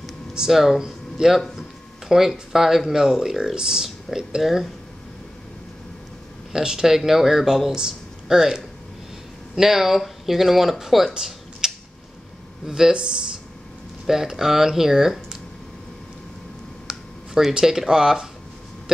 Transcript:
So, yep, 0.5 milliliters right there. Hashtag no air bubbles. All right, now you're going to want to put this back on here before you take it off.